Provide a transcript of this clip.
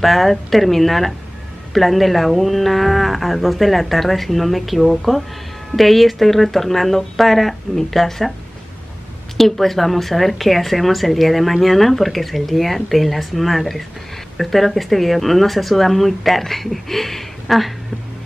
Va a terminar plan de la 1 a 2 de la tarde, si no me equivoco. De ahí estoy retornando para mi casa. Y pues vamos a ver qué hacemos el día de mañana, porque es el Día de las Madres. Espero que este video no se suba muy tarde.